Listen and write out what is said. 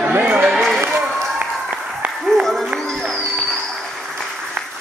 Aleluya.